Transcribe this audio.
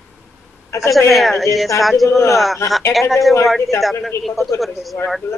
আচ্ছা ভাইয়া, যে স্যার যে বললো 1000 ওয়ার্ড দিতে, আপনার কি কত করে হয়েছে ওয়ার্ডগুলো?